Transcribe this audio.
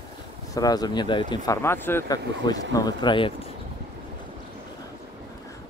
Сразу мне дают информацию, как выходит новый проект.